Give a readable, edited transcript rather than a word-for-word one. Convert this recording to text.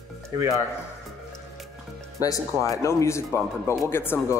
Here we are. Nice and quiet, no music bumping, but we'll get some going.